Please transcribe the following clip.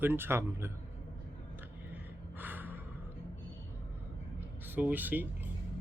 ขึ้นฉ่ำเลย ซูชิ